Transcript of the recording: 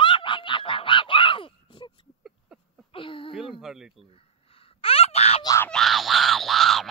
Film her little bit.